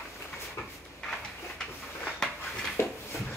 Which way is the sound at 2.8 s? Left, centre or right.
Left.